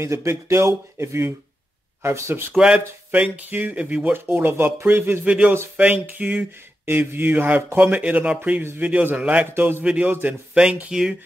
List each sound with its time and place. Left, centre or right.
0.0 s speech: right
2.5 s speech: centre; by 9.8 s right
9.8 s speech: centre